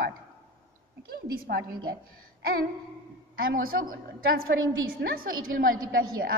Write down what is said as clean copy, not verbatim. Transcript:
Okay, this part will get, and I am also transferring this, na, so it will multiply here.